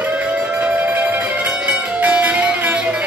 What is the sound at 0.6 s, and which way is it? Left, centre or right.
Music, centre.